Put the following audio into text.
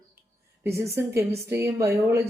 ഫിസിക്സും കെമിസ്ട്രിയും ബയോളജിയും.